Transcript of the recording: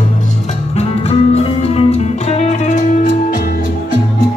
(no speech)